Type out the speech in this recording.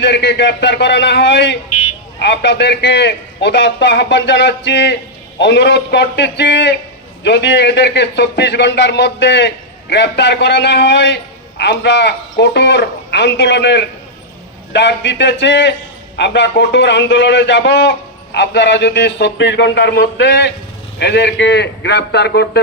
এদেরকে গ্রেপ্তার করা না হয়, আপনাদেরকে উদাত্ত আহ্বান জানাচ্ছি, অনুরোধ করতেছি, যদি এদেরকে 24 ঘন্টার মধ্যে গ্রেপ্তার করা না হয়, আমরা কঠোর আন্দোলনের ডাক দিতেছি, আমরা কঠোর আন্দোলনে যাব। আপনারা যদি 24 ঘন্টার মধ্যে এদেরকে গ্রেপ্তার করতে